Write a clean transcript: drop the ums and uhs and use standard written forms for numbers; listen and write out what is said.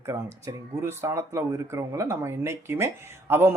இருக்கிறாங்க. சரிங்க, குரு ஸ்தானத்தில் இருக்கிறவங்கள நம்ம என்றைக்குமே.